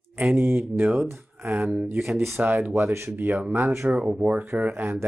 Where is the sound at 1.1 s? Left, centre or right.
Right.